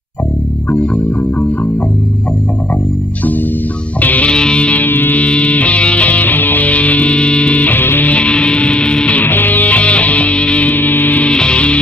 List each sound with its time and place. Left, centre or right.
4.0 s music: left
4.3 s music: left
4.8 s music: left
5.1 s music: left
6.2 s music: left
7.6 s music: left
8.0 s music: left
9.2 s music: left
10.7 s music: left
11.2 s music: left